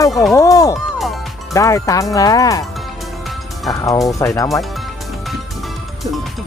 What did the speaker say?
ก็โห ได้ตังค์แล้ว อ่ะเอาใส่น้ำไว้